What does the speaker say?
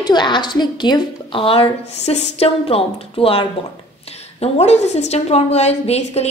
To actually give our system prompt to our bot. Now what is the system prompt, guys? Basically